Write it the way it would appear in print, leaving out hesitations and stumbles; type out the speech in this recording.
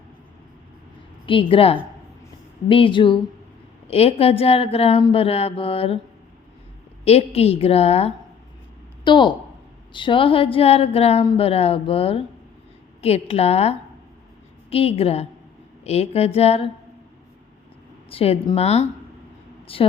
કિગ્રા. બીજું, 1000 ગ્રામ બરાબર 1 કિગ્રા, તો 6000 ગ્રામ બરાબર કેટલા કિગ્રા? 1000 છેદમાં છ.